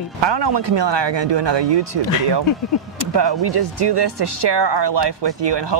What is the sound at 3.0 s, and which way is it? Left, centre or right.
Speech, right.